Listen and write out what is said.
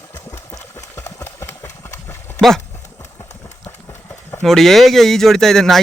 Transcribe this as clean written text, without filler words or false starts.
ಬಾ. ನೋಡಿ ಹೇಗೆ ಈಜು ಹೊಡಿತಾ ಇದೆ ನಾಯಿ.